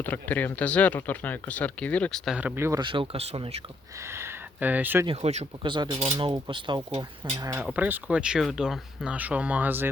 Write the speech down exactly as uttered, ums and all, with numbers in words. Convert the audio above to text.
Тракторів М Т З, роторної косарки Вірекс та граблів Рашилка Сонечко. Е, Сьогодні хочу показати вам нову поставку е, оприскувачів до нашого магазину.